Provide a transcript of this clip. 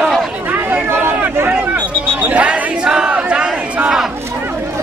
जारी छ, जारी छ।